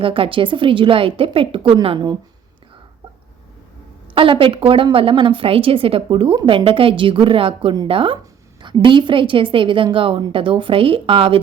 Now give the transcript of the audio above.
Cut చేసి ఫ్రిడ్జ్లో అయితే పెట్టుకున్నాను. అలా పెట్టుకోవడం వల్ల మనం ఫ్రై చేసేటప్పుడు బెండకాయ జిగురు రాకుండా డీప్ ఫ్రై చేస్తే ఏ విధంగా ఉంటుందో ఫ్రై ఆ విధంగా.